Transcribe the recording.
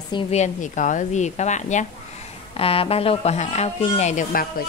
Sinh viên thì có gì các bạn nhé. Ba lô của hãng Aokin này được bọc ở.